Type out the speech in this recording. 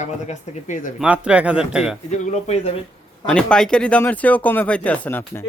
আমাদের কাছ থেকে পেয়ে যাবে। মাত্র 1000 টাকা। এই যেগুলো পেয়ে যাবে। মানে পাইকারি দামের চেয়েও কমে পাইতে আছেন আপনি।